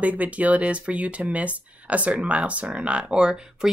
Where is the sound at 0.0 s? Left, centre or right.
Right.